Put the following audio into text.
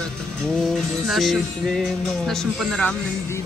Буду пить вино. С нашим панорамным видом.